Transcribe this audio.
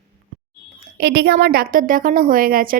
এদিকে আমার ডাক্তার দেখানো হয়ে গেছে।